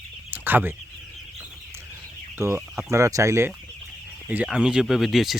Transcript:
খাবে। তো আপনারা চাইলে এই যে আমি যেভাবে দিয়েছি।